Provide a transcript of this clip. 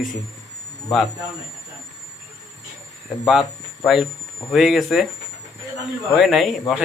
দিছি ভাত, ভাত প্রায় হয়ে গেছে, হয় নাই।